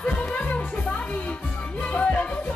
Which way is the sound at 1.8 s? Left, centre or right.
Left.